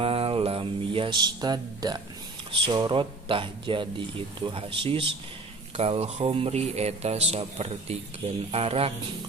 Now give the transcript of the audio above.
Lam yastadda sorot tah jadi itu hasis kal khomri eta sapertikeun arak.